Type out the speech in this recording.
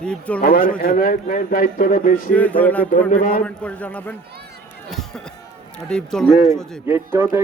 আমার এনায়েত ভাইয়ের দায়িত্বটা বেশি, ভাইয়াকে ধন্যবাদ। কমেন্ট করে জানাবেন। ডিপজল যে সজীব। গেটটাও।